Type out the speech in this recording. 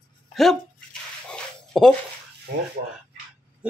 ฮึบ หก หกว่ะ